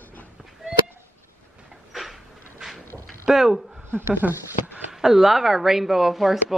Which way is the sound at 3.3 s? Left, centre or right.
Centre.